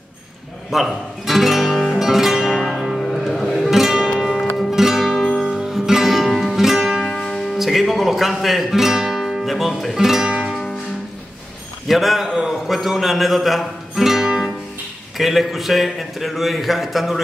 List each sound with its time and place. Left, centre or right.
0.7 s speech: centre
2.0 s music: centre
4.1 s music: centre
4.6 s music: centre
7.2 s music: centre
7.5 s music: centre
11.9 s speech: centre